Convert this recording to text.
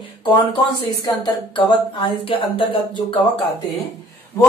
कौन कौन से इसके अंतर्गत जो कवक आते हैं वो।